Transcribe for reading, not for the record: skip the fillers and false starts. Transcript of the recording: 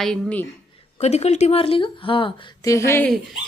आईंनी कधी कल्टी मारली ग? हा, ते हे.